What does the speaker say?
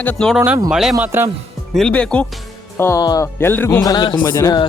ಆಗತ್ತೆ ನೋಡೋಣ. ಮಳೆ ಮಾತ್ರ ನಿಲ್ಲಬೇಕು. ಎಲ್ರಿಗೂ ಹಣ ತುಂಬ ಜನ.